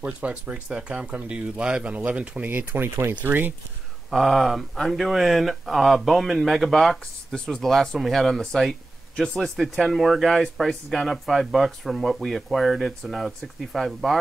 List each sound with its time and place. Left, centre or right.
0.0 s speech: right
2.5 s speech: right
4.1 s speech: centre